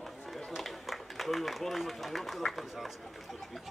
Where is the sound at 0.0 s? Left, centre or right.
Centre.